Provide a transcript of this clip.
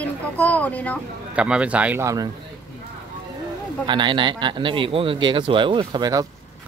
โกโก้นี่เนาะ กลับมาเป็นสาวอีกรอบหนึ่ง อันไหนไหนอันนี้อีกโอ้กางเกงก็สวยอุ้ยทำไมเขา